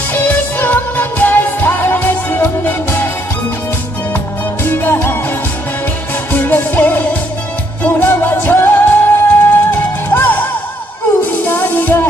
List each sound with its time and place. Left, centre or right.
0.1 s music: left
4.6 s music: left
6.3 s music: left
11.5 s music: left